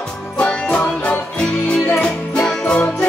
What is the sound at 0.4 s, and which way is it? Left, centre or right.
Music, centre.